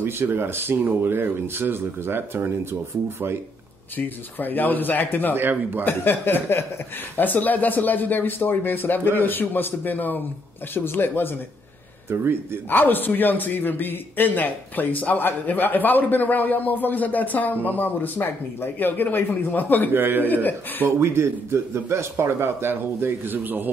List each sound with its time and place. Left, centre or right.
0.0 s speech: right
4.4 s a man's voice: left
5.3 s speech: right
5.9 s a man's voice: left
12.6 s a man's voice: left
19.9 s speech: right